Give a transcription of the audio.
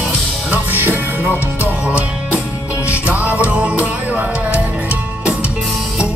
Na všechno tohle už dávno maj lék.